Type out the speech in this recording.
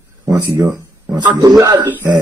Wọ́n ti yọ, wọ́n ti yọ. Àti yọ àbí?